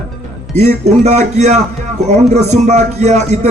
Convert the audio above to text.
ഈ ഉണ്ടാക്കിയ കോൺഗ്രസ് ഉണ്ടാക്കിയ ഇത്തരം.